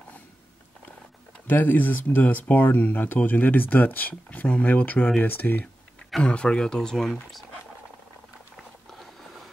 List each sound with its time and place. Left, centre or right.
1.5 s speech: left
6.2 s speech: centre